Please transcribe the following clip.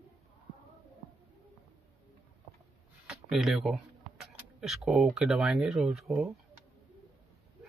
ये देखो, इसको ओके दबाएंगे तो।